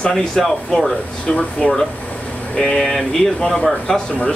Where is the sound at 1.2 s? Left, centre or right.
Left.